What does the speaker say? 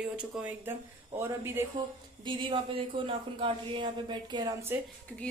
हो चुका हूँ एकदम। और अभी देखो दीदी वहाँ पे देखो नाखून काट रही है यहाँ पे बैठ के आराम से, क्योंकि।